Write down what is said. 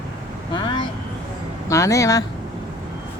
มา มานี่มา